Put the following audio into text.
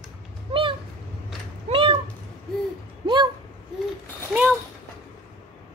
Meow. Meow. Meow. Meow.